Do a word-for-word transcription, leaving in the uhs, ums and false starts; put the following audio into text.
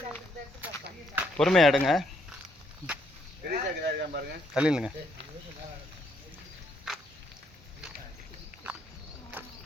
பொறுமையாக எடுங்க. தள்ளிடுங்க.